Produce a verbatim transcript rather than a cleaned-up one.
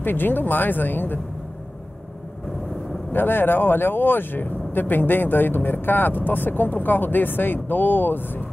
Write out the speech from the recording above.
Pedindo mais ainda. Galera, olha, hoje, dependendo aí do mercado, então você compra um carro desse aí, doze,